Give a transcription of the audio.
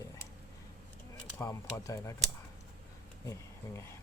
ความพอใจแล้วก็ นี่เป็นไง